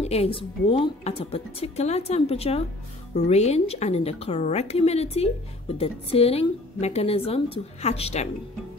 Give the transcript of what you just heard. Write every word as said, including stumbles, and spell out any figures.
Eggs warm at a particular temperature range and in the correct humidity with the turning mechanism to hatch them.